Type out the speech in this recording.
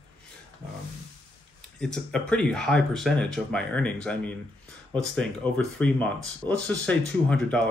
It's a pretty high percentage of my earnings. I mean, let's think over 3 months. Let's just say $200